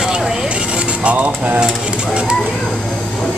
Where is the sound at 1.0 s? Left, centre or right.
Right.